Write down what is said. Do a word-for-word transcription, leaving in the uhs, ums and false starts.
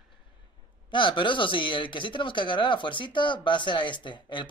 Ah, pero eso sí, el que sí tenemos que agarrar a fuercita va a ser a este, el